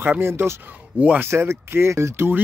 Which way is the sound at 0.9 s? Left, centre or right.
Right.